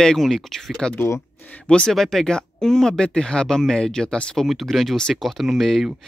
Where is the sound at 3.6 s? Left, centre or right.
Centre.